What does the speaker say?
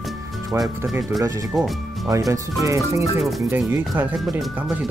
좋아요, 구독해 눌러주시고 이런 수조의 생이새우 굉장히 유익한 생물이니까 한 번씩.